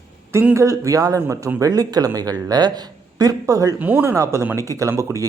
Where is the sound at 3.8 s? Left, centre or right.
Right.